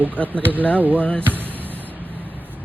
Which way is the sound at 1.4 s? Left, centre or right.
Right.